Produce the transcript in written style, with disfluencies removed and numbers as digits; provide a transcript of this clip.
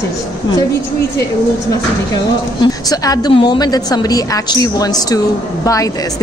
So if you tweet it, it will automatically go up. So at the moment that somebody actually wants to buy this,